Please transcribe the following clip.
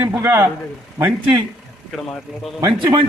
మంచి మంచి మంచి.